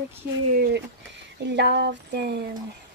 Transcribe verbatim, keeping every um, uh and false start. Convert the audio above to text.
Cute. I love them.